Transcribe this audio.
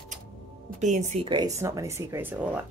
B and C grades, not many C grades at all.